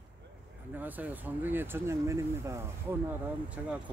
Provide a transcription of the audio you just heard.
안녕하세요. 송정의 전영민입니다. 오늘은 제가